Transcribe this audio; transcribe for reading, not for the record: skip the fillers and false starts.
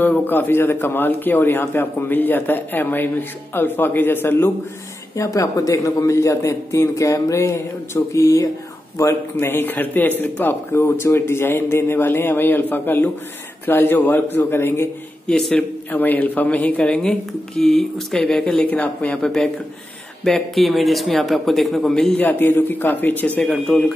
वो काफ़ी ज़्यादा कमाल की है। और यहाँ पे आपको मिल जाता है MI mix alpha के जैसा लुक। यहाँ पे आपको देखने को मिल जाते हैं 3 कैमरे जो कि वर्क नहीं करते, सिर्फ आपको जो डिजाइन देने वाले हैं MI alpha का लुक। फिलहाल जो वर्क जो करेंगे ये सिर्फ MI alpha में ही करेंगे क्योंकि उसका ही बैक है। लेकिन आपको यहाँ पे बैक की इमेजेस भी यहाँ पे आपको देखने को मिल जाती है जो कि काफी अच्छे से कंट्रोल।